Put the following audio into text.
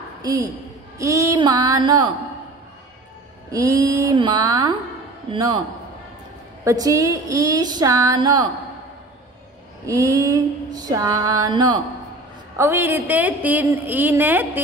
ઈ, ઈમાન, ઈમાન. પછી ઈશાન, ઈશાન. આવી રીતે તીર ઈને.